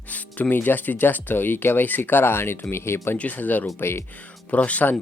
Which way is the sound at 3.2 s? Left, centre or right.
Left.